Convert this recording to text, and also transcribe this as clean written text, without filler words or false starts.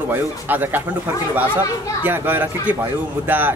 भयो, आज काठमाडौँ फर्किनु भएको छ, त्यहाँ गएर के के भयो, मुद्दा।